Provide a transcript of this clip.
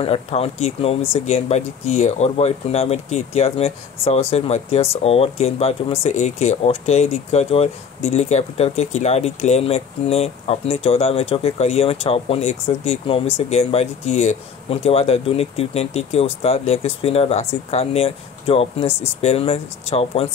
58 की इकोनॉमी से गेंदबाजी की है और वह टूर्नामेंट के इतिहास में सर्वश्रेष्ठ मध्यस्थ ओवर गेंदबाजों में से एक है। ऑस्ट्रेलियाई दिग्गज और दिल्ली कैपिटल के खिलाड़ी ग्लेन मैक्सवेल ने अपने 14 मैचों के करियर में 6.61 की इकोनॉमी से गेंदबाजी की है। उनके बाद आधुनिक T20 के उस्ताद लेग स्पिनर राशिद खान ने जो अपने स्पेल में 6.